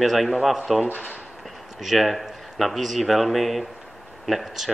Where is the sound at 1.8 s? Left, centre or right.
Centre.